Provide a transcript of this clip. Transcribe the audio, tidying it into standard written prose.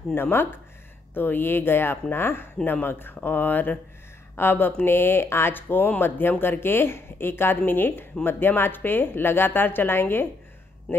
नमक। तो ये गया अपना नमक। और अब अपने आँच को मध्यम करके एक आध मिनट मध्यम आँच पे लगातार चलाएंगे।